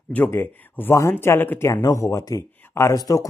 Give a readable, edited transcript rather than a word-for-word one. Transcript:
જોકે વાહન ચાલક ત્યાં ન હોવાથી આ રસ્તો